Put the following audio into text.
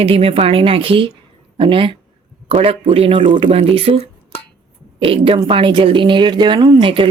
ધીમે પાણી નાખી અને કડક પૂરીનો લોટ બાંધીશું. એકદમ પાણી જલ્દી નહીં રેડ દેવાનું, નહીં તો.